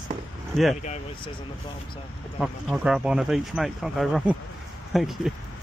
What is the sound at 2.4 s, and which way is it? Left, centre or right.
Speech, centre.